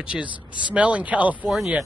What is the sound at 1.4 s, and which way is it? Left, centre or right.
Speech, centre.